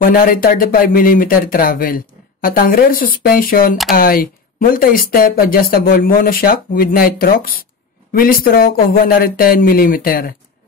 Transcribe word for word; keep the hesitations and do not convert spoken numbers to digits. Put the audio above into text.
one hundred thirty-five millimeter travel. At ang rear suspension ay multi-step adjustable monoshock with nitrox, wheel stroke of one hundred ten millimeter.